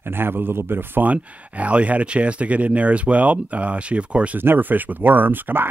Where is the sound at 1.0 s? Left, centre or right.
Right.